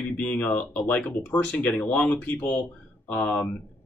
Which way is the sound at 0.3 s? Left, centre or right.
Left.